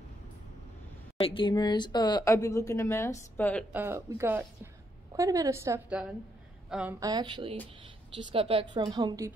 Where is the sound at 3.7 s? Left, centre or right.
Centre.